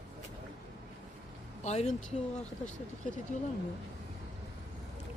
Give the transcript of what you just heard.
Ayrıntıya o arkadaşlar dikkat ediyorlar mı?